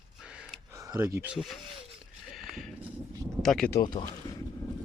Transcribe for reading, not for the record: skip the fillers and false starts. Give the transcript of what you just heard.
Regipsów. Takie to oto.